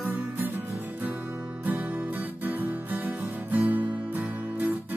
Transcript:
(no speech)